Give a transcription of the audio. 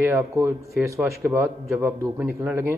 ये आपको face wash के बाद जब आप धूप में निकलने लगें।